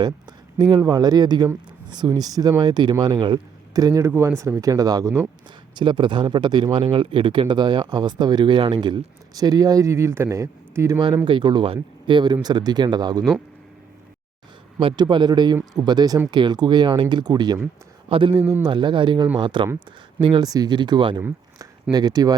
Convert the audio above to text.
നിങ്ങൾ വളരെയധികം സുനിശ്ചിതമായ തീരുമാനങ്ങൾ തിരഞ്ഞെടുക്കുവാൻ ശ്രമിക്കേണ്ടതാകുന്നു. ചില പ്രധാനപ്പെട്ട തീരുമാനങ്ങൾ എടുക്കേണ്ടതായ അവസ്ഥ വരികയാണെങ്കിൽ ശരിയായ രീതിയിൽ തന്നെ തീരുമാനം കൈക്കൊള്ളുവാൻ ഏവരും ശ്രദ്ധിക്കേണ്ടതാകുന്നു. മറ്റു പലരുടെയും ഉപദേശം കേൾക്കുകയാണെങ്കിൽ കൂടിയും അതിൽ നിന്നും നല്ല കാര്യങ്ങൾ മാത്രം നിങ്ങൾ സ്വീകരിക്കുവാനും നെഗറ്റീവായ.